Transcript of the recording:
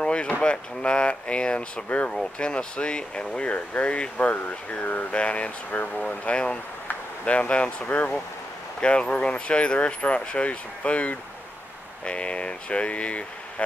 Weasel back tonight in Sevierville, Tennessee, and we are at Grady's Burgers here down in Sevierville in town, downtown Sevierville. Guys, we're going to show you the restaurant, show you some food, and show you how